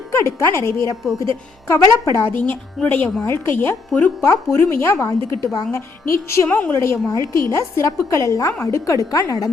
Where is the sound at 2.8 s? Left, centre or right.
Centre.